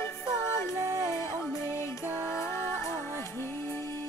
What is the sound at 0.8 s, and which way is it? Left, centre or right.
Music, right.